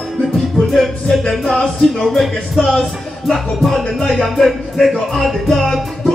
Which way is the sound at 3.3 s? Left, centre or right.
Centre.